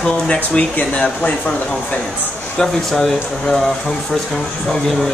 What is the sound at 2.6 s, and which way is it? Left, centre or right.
Speech, centre.